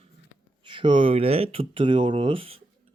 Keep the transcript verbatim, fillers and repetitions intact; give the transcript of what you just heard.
Şöyle tutturuyoruz.